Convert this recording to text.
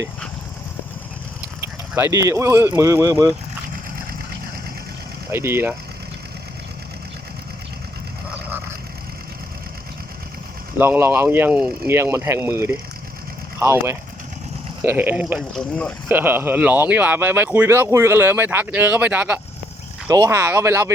ไหลดีอุ้ยอุ้ยมือมือมือ ไหลดีนะ ลองเอาเงี้ยงมันแทงมือดิ เข้าไหม พุ่งใส่ผมอะ หลองนี่หว่าไม่คุยไม่ต้องคุยกันเลย ไม่ทักเจอก็ไม่ทักอะ โทรหาก็ไม่รับ